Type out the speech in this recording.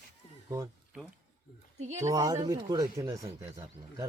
कोण? तो ऍडमिट कुठे आहे ते नाही सांगता यायचं आपल्याला. कारण.